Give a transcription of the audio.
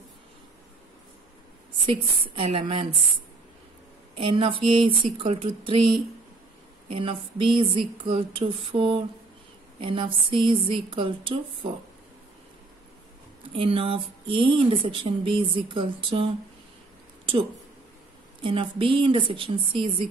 6 elements. N of A is equal to 3, N of B is equal to 4, N of C is equal to 4. N of A intersection B is equal to 2. N of B intersection C is